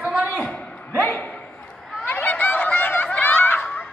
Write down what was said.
様に礼。ありがとうございました。